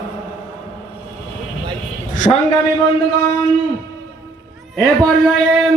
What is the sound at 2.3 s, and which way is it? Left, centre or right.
Speech, centre.